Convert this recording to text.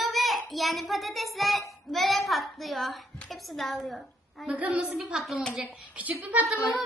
Ve yani patatesler böyle patlıyor. Hepsi dağılıyor. Ay. Bakalım nasıl bir patlama olacak. Küçük bir patlama mı?